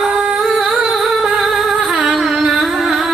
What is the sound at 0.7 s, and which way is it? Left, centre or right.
Humming, centre.